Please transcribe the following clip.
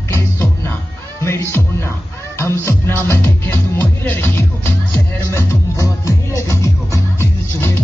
के सोना मेरी सोना, हम सपना में देखे तुम वही लड़की हो, शहर में तुम बहुत नहीं लगती हो।